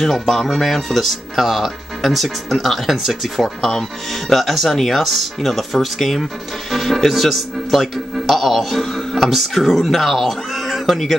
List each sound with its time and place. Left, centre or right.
0.0 s speech: centre
4.3 s speech: centre